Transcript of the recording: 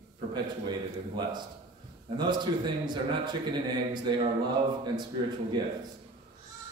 perpetuated and blessed. And those two things are not chicken and eggs, they are love and spiritual gifts.